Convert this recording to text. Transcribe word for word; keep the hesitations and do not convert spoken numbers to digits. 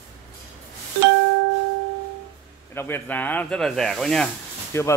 Đặc biệt giá rất là rẻ các bác nha. Chưa bao.